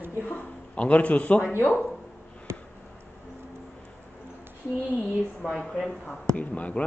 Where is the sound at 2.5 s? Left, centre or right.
Right.